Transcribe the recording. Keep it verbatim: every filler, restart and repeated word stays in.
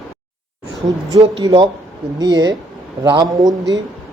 সূর্য তিলক নিয়ে রাম মন্দির।